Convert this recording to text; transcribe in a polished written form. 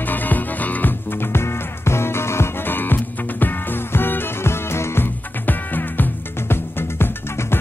(no speech)